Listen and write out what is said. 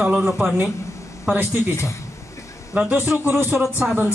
चलाउनु पर्ने परिस्थिति छ। र दोस्रो कुरो स्रोत साधन।